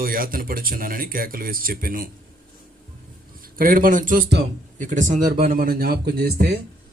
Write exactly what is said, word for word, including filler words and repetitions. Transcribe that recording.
యాతన పడుచున్నానని కేకలు వేసి చెప్పెను. ఇక్కడ ఇక్కడ మనం చూస్తాం, ఇక్కడ సందర్భాన్ని మనం జ్ఞాపకం చేస్తే.